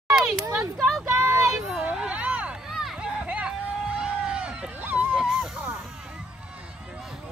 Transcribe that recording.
Let's go, guys!